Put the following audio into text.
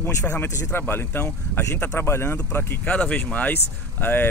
Algumas ferramentas de trabalho. Então, a gente está trabalhando para que cada vez mais